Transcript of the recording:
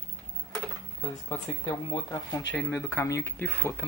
Às vezes pode ser que tenha alguma outra fonte aí no meio do caminho que pifou também.